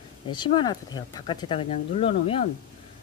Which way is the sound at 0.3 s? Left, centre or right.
Centre.